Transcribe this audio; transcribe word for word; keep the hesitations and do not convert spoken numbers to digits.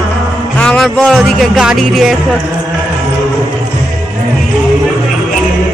আমার বড় দিকে গাড়ি দিয়ে।